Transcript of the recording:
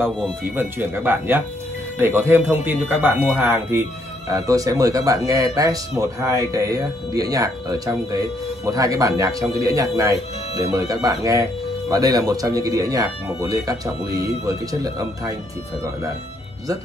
Bao gồm phí vận chuyển các bạn nhé. Để có thêm thông tin cho các bạn mua hàng thì tôi sẽ mời các bạn nghe test một hai cái đĩa nhạc ở trong cái một hai cái bản nhạc trong cái đĩa nhạc này để mời các bạn nghe. Và đây là một trong những cái đĩa nhạc mà của Lê Cát Trọng Lý với cái chất lượng âm thanh thì phải gọi là rất.